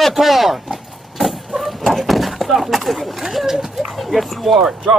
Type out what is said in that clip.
The car. Stop resisting. Yes, you are. Drop.